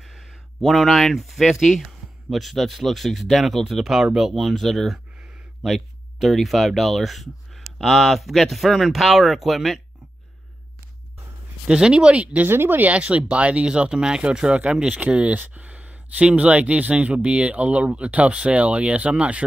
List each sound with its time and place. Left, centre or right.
0.0 s speech: centre
11.6 s speech: centre
12.4 s speech: right
12.9 s speech: right